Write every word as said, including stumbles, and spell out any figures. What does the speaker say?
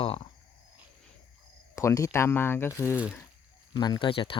ผลที่ตามมาก็คือ มันก็จะท